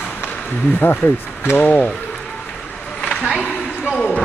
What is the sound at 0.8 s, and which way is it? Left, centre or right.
Speech, left.